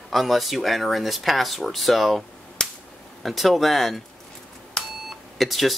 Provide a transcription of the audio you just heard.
unless you enter in this password. So until then, it's just